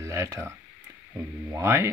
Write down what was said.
Letter Y.